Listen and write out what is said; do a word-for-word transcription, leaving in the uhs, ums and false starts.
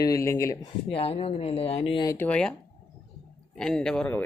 ഇല്ലെങ്കിലും. ജാനു അങ്ങനെയല്ല, ജാനു ഞായിട്ട് പോയാൽ എന്റെ പുറകെ വരും.